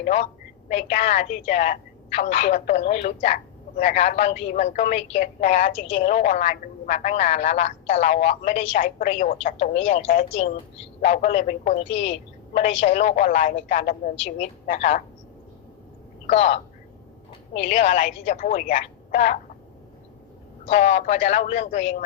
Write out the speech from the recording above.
เนาะไม่กล้าที่จะทำตัวตนให้รู้จักนะคะ บางทีมันก็ไม่ get นะคะ จริงๆโลกออนไลน์มันมีมาตั้งนานแล้วล่ะ แต่เราอะไม่ได้ใช้ประโยชน์จากตรงนี้อย่างแท้จริง เราก็เลยเป็นคนที่ไม่ได้ใช้โลกออนไลน์ในการดำเนินชีวิตนะคะ ก็ มีเรื่องอะไรที่จะพูดอีกอะก็ พอจะเล่าเรื่องตัวเอง